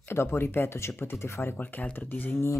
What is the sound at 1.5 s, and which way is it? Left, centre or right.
Speech, left.